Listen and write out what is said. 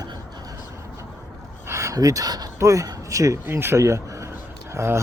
Від той чи іншої.